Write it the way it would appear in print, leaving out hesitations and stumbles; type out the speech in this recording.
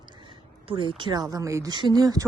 Burayı kiralamayı düşünüyor. Çok